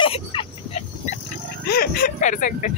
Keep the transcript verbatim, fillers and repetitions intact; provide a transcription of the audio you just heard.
कर सकते।